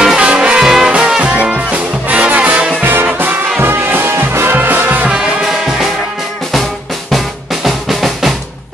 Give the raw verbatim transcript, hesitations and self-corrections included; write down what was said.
(no speech)